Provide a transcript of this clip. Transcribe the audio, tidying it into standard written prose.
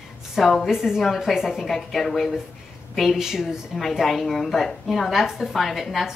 So this is the only place I think I could get away with baby shoes in my dining room, but you know, that's the fun of it, and that's